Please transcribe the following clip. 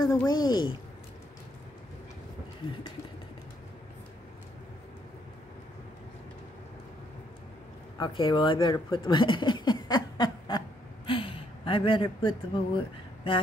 Of the way. Okay, well, I better put them back.